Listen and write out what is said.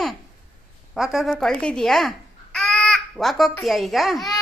ವಾಕಾಗ ಕೊಳ್ಟಿದ್ಯಾ? Walk ಹೋಗ್ತೀಯಾ ಈಗ?